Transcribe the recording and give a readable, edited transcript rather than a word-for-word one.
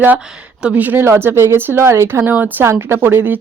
তো ভীষণই লজ্জা পেয়ে গেছিলো। আর এখানে হচ্ছে আংটিটা পরিয়ে দিচ্ছি।